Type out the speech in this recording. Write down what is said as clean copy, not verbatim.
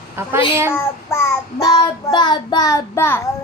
Paano yan? Ba, ba, ba, ba.